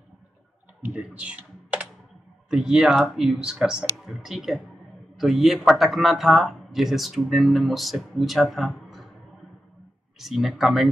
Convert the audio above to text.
Ditch. तो ये आप यूज़ कर सकते हो, ठीक है। तो ये पटकना था जैसे स्टूडेंट ने मुझसे पूछा था, किसी ने कमेंट।